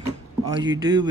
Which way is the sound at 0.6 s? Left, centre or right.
Centre.